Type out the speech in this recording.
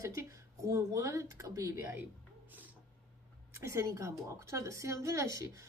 ესეთი ღუნღულა და ტკბილი, აი ესენი გამოაქვთ რა და სინამდვილეში.